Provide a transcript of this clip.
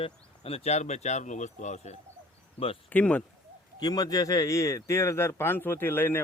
અને 4x4નું વસ્તુ આવશે બસ. કિંમત? કિંમત જે છે એ 13,500થી લઈને.